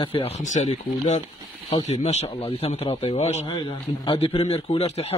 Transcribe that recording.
فيها خمسة les couleurs خوتي ما شاء الله، هذه ما تراطيوهاش. هذه première couleur تاعها.